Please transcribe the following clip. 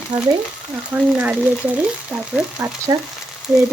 হবে এখন নাড়িয়ে চাড়িয়ে তারপরে পাট শাক রেডি।